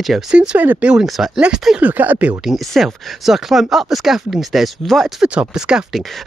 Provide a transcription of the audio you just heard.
Since we're in a building site, let's take a look at a building itself. So I climb up the scaffolding stairs right to the top of the scaffolding.